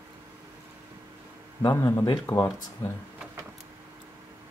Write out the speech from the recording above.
Данная модель кварцевая.